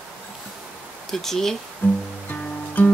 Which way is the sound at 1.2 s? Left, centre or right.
Centre.